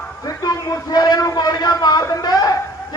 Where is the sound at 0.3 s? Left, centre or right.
Left.